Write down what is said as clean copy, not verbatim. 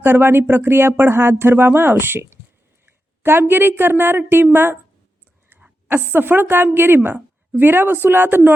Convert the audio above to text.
કરવાની પ્રક્રિયા પણ હાથ ધરવામાં આવશે. કામગીરી કરનાર ટીમમાં આ સફળ કામગીરીમાં વેરા વસૂલાત.